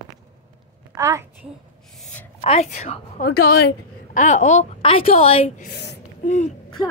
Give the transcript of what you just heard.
I.